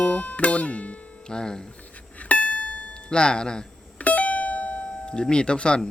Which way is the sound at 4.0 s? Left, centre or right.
Left.